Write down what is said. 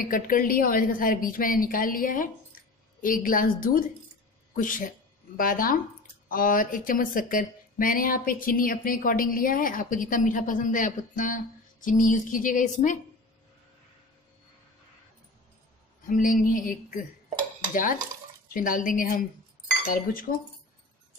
Cut कर लिया और इसका सारे बीज मैंने निकाल लिया है। एक ग्लास दूध, कुछ बादाम और एक चम्मच शक्कर। मैंने यहाँ पे चीनी अपने अकॉर्डिंग लिया है, आपको जितना मीठा पसंद है आप उतना चीनी यूज़ कीजिएगा। इसमें हम लेंगे एक जार, इसमें डाल देंगे हम तरबूज को।